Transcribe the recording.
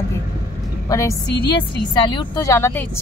মানে seriously salute তো জানাতে ইচ্ছে।